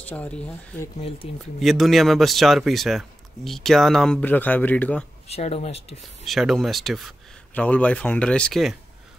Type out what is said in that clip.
4 ही हैं, एक mail 3 female. ये दुनिया में बस 4 पीस है। क्या नाम रखा है ब्रीड का? Shadow mastiff. Shadow mastiff. Rahul भाई फाउंडर है इसके।